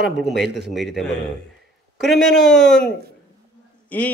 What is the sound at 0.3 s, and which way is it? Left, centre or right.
Speech, right.